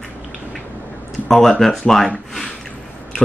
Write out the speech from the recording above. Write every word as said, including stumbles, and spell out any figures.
I'll let that slide.